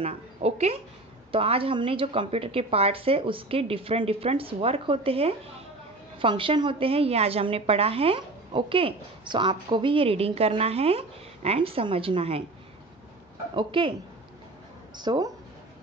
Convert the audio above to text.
Okay, तो आज हमने जो कंप्यूटर के पार्ट्स है उसके different different work होते हैं, फंक्शन होते हैं, ये आज हमने पढ़ा है। ओके, सो आपको भी ये रीडिंग करना है एंड समझना है। Okay, so.